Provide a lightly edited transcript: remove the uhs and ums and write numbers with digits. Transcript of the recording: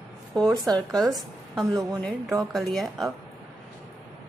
4 circles हम लोगों ने ड्रॉ कर लिया है। अब।